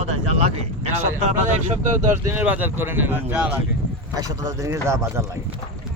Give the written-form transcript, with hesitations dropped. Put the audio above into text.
যা লাগে এক সপ্তাহ। আপনারা এক সপ্তাহ 10 দিনের বাজার করে নেন। যা লাগে। এক সপ্তাহ 10 দিনের যা বাজার লাগে।